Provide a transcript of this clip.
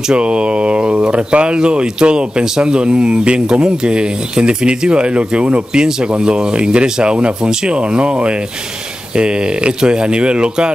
Mucho respaldo y todo pensando en un bien común que en definitiva es lo que uno piensa cuando ingresa a una función, ¿no? Esto es a nivel local.